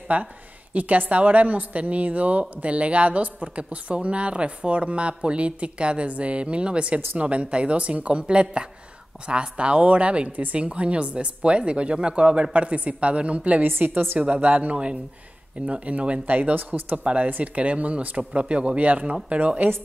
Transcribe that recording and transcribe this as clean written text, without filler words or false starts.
Y que hasta ahora hemos tenido delegados porque pues fue una reforma política desde 1992 incompleta. O sea, hasta ahora, 25 años después, digo, yo me acuerdo haber participado en un plebiscito ciudadano en 92 justo para decir queremos nuestro propio gobierno, pero